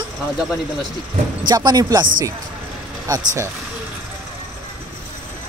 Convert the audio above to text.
হ্যাঁ, জাপানি প্লাস্টিক। জাপানি প্লাস্টিক। আচ্ছা।